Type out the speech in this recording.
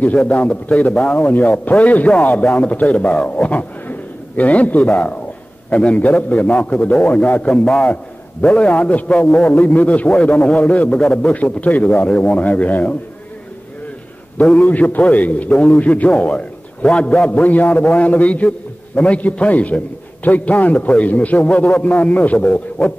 His head down the potato barrel and yell, "Praise God," down the potato barrel. An empty barrel. And then get up, be a knock at the door, and a guy come by, "Billy, I just felt the Lord lead me this way. Don't know what it is, but got a bushel of potatoes out here I want to have you have." Don't lose your praise. Don't lose your joy. Why'd God bring you out of the land of Egypt? To make you praise Him. Take time to praise Him. You say, "Brother Upton, I'm miserable." Well,